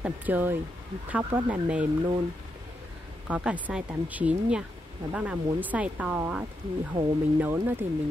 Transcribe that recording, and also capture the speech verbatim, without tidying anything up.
Tập chơi, thóc rất là mềm luôn. Có cả size tám chín nha. Và bác nào muốn size to thì hồ mình lớn thì mình.